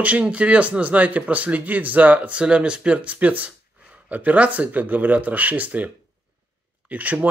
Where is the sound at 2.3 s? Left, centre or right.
Right.